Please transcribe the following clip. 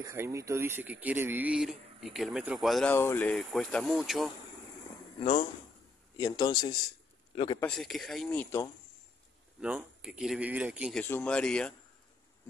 Jaimito dice que quiere vivir y que el metro cuadrado le cuesta mucho, ¿no? Y entonces, lo que pasa es que Jaimito, ¿no?, que quiere vivir aquí en Jesús María,